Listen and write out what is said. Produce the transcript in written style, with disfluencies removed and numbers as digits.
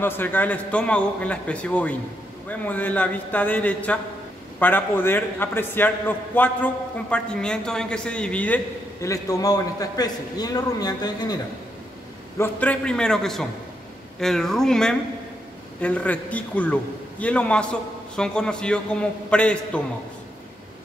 Acerca del estómago en la especie bovina. Lo vemos desde la vista derecha para poder apreciar los cuatro compartimientos en que se divide el estómago en esta especie y en los rumiantes en general. Los tres primeros, que son el rumen, el retículo y el omaso, son conocidos como preestómagos.